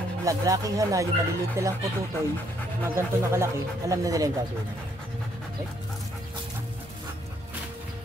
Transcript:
Naglakihan na, yung maliliit nilang pututoy, mga ganito na kalaki, alam na nila yung gagawin. Okay?